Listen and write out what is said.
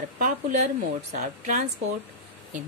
Popular modes of transport in.